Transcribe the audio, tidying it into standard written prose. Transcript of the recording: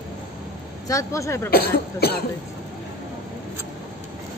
Τσατ, πόσο έπρεπε να έχει το σάντουιτς;